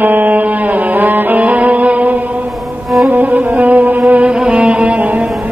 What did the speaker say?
(no speech)